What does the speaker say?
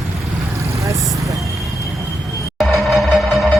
मस्त.